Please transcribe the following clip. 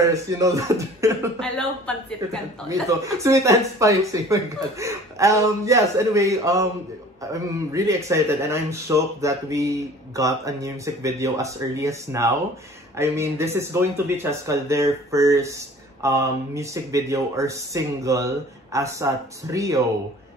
You know that drill. I love pancit canton. Me too. Sweet and spicy. Oh my god. Yes, anyway, I'm really excited and I'm shocked that we got a music video as early as now. I mean, this is going to be Chesca, their first music video or single as a trio.